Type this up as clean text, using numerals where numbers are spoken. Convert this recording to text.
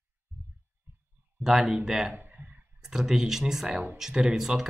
Далі йде стратегічний sale, 4%